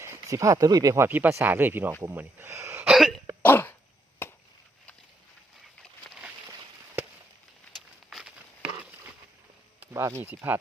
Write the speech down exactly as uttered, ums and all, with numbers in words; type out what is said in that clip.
สิพาตะลุยไปฮอดพี่ปราสาทเลยพี่น้องผมมื้อนี้ บ้ามีสิพา